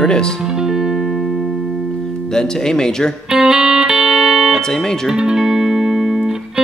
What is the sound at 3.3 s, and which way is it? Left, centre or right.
Music, centre.